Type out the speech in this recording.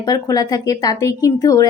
একবার খোলা থাকে, তাতেই কিন্তু ওর।